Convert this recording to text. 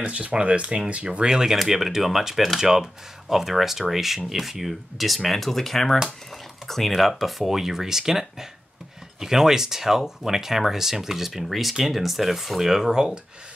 It's just one of those things, you're really going to be able to do a much better job of the restoration if you dismantle the camera, clean it up before you reskin it. You can always tell when a camera has simply just been reskinned instead of fully overhauled.